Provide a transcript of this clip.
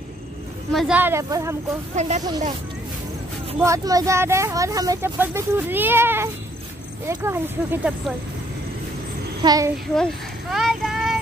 मजा आ रहा है पर हमको ठंडा ठंडा बहुत मजा आ रहा है। और हमें चप्पल भी छूट रही है, देखो अंशु की चप्पल। हाय।